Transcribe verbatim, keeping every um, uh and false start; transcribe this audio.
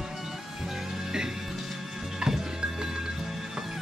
(no speech)